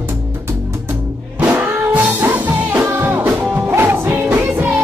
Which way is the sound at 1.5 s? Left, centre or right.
Right.